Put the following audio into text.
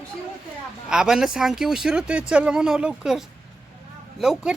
आबांना सांग की उशीर होतोय, चल म्हणा लवकर लवकर.